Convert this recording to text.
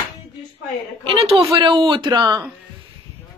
Идешь. Eu não estou a ver a outra.